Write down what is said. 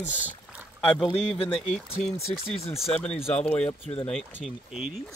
I believe in the 1860s and 70s all the way up through the 1980s.